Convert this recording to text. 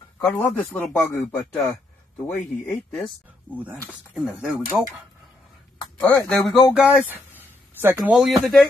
Gotta love this little bugger, but the way he ate this, ooh, that's in there. There we go. All right, there we go, guys. Second walleye of the day.